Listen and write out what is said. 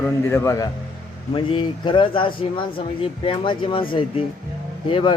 करून दिलं बघा. म्हणजे खरंच अशी माणसं म्हणजे प्रेमाची माणसं आहेत ती. हे बघा.